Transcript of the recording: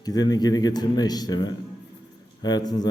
Gideni geri getirme işlemi hayatınıza